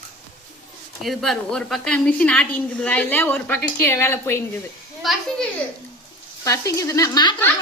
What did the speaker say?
இது பாரு, ஒரு பக்கம் மிஷின் ஆட்டின்னுக்குது வாயில, ஒரு பக்கம் கீழே வேலை போயின்னுக்குது. பசிக்குது. பசிக்குதுன்னா மாத்திரை.